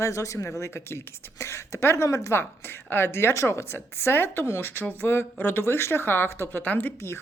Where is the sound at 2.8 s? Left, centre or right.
Left.